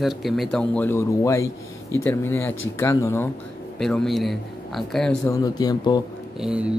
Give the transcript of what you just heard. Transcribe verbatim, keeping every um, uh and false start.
Ser que meta un gol Uruguay y termine achicando, ¿no? Pero miren, acá en el segundo tiempo el